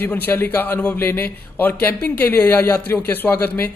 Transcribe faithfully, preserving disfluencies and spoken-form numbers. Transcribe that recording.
जीवन शैली का अनुभव लेने और कैंपिंग के लिए या यात्रियों के स्वागत में।